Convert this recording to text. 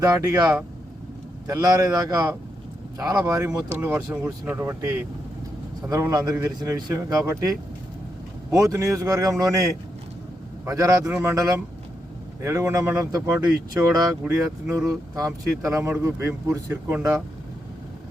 దాటిగా తెల్లారేదాకా చాలా భారీ మొత్తంలో వర్షం కురిసినటువంటి సందర్భంలో అందరికీ తెలిసిన విషయమే. కాబట్టి బోత్ నియోజకవర్గంలోని బజార్హత్నూర్ మండలం, నేరడిగొండ మండలంతో పాటు ఇచ్చోడ, గుడిహత్నూరు, తాంసి, తలమడుగు, భీంపూర్, సిరికొండ,